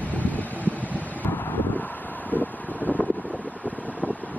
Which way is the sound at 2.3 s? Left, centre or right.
Left.